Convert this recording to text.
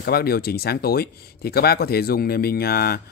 Các bác điều chỉnh sáng tối thì các bác có thể dùng để mình.